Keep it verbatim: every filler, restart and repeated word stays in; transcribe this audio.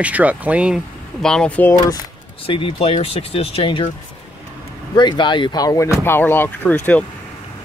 Nice truck, clean, vinyl floors, C D player, six disc changer. Great value, power windows, power locks, cruise tilt.